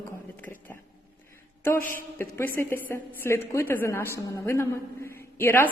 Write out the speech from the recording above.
Відкриття. Тож підписуйтеся, слідкуйте за нашими новинами і разом.